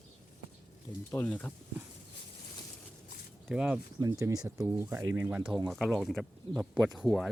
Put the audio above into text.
เต็มต้นเลยครับ แต่ว่ามันจะมีศัตรูกับไอแมงวันทองกับกระรอกนี่ครับแบบปวดหัว